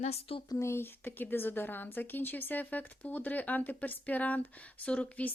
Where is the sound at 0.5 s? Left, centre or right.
Left.